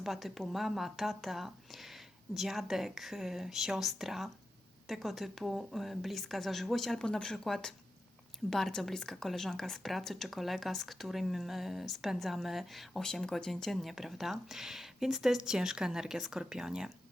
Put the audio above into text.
Typu mama, tata, dziadek, siostra, tego typu bliska zażyłość, albo na przykład bardzo bliska koleżanka z pracy czy kolega, z którym spędzamy 8 godzin dziennie, prawda? Więc to jest ciężka energia, Skorpionie.